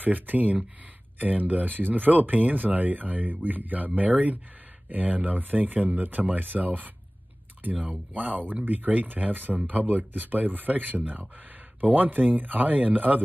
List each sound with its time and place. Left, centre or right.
0.0 s speech: right